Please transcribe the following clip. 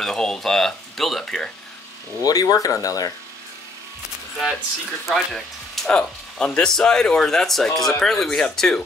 The whole build up here. What are you working on down there? That secret project. Oh, on this side or that side? Because apparently we have two.